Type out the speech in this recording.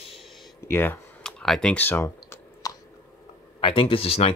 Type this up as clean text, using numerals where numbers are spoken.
Yeah, I think so. I think this is